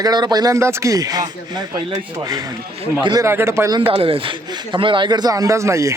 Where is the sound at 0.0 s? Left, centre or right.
Right.